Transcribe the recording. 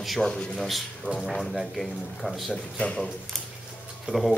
Sharper than us early on in that game and kind of set the tempo for the whole.